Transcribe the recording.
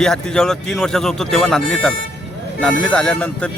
ही हत्ती ज्यावेळेला 3 वर्षाचं होतं तेव्हा नांदणीत आलं. नांदणीत आल्यानंतर.